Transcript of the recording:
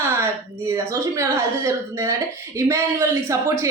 Social మీడియాలో హల్చల్ జరుగుతుంది ఏంటంటే ఇమాన్యువల్ నీకు సపోర్ట్.